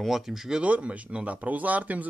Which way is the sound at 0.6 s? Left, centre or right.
Right.